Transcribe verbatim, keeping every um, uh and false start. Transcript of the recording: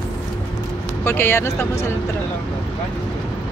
Porque ya no estamos en el trabajo.